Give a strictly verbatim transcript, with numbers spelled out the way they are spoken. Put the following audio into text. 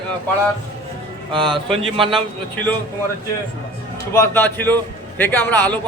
পাড়ার আহ, সঞ্জীব মান্না ছিল, তোমার হচ্ছে সুভাষ দা ছিল, থেকে আমরা আলো।